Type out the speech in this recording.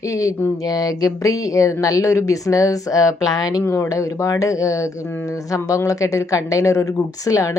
ഈ ഗബ്രി നല്ലൊരു ബിസിനസ് പ്ലാനിങ്ങോടെ ഒരുപാട് സംഭവങ്ങളൊക്കെ ആയിട്ട് ഒരു കണ്ടെയ്നർ, ഒരു ഗുഡ്സിലാണ്.